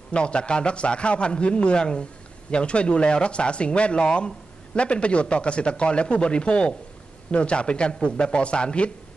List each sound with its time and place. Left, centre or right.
0.1 s speech: left